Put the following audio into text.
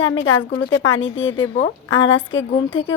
আমি গাছগুলোতে পানি দিয়ে দেব। আর আজকে ঘুম থেকে